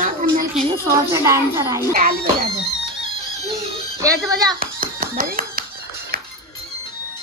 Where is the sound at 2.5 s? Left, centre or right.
Centre.